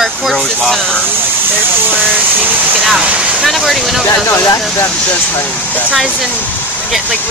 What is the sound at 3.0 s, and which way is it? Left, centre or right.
Speech, right.